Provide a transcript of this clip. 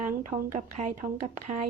ง ท้องกับใคร ท้องกับใคร